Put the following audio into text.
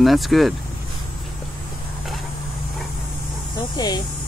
That's good. Okay.